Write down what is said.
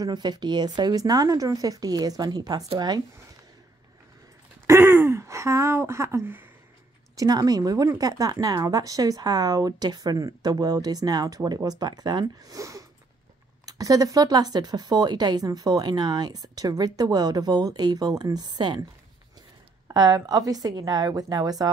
950 years. So he was 950 years when he passed away. How do you know what I mean? We wouldn't get that now. That shows how different the world is now to what it was back then. So the flood lasted for 40 days and 40 nights to rid the world of all evil and sin. Obviously, you know, with Noah's